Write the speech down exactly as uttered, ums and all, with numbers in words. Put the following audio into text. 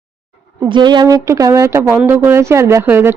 যেই আমি একটু ক্যামেরাটা বন্ধ করেছি, আর দেখো এদের।